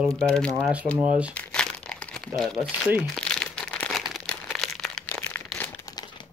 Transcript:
Little bit better than the last one was, but let's see.